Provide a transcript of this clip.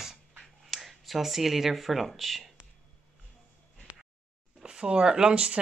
So I'll see you later for lunch. For lunch.